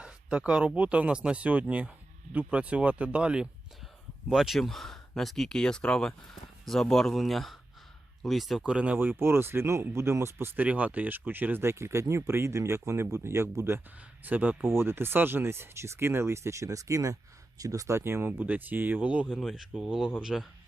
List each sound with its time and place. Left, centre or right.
0.0 s a sound: centre
0.8 s speech: right
4.3 s speech: centre
8.6 s speech: right
9.0 s speech: right
10.7 s speech: right
11.6 s speech: right
14.3 s speech: right
14.7 s speech: right
18.3 s speech: right
19.4 s speech: centre